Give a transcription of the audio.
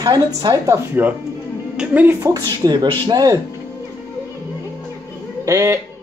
Keine Zeit dafür. Gib mir die Fuchsstäbe, schnell!